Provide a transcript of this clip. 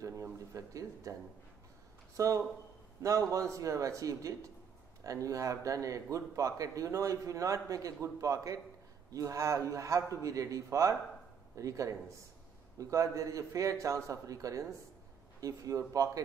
Peritoneum defect is done. So now once you have achieved it and you have done a good pocket, you know, if you not make a good pocket, you have to be ready for recurrence, because there is a fair chance of recurrence if your pocket.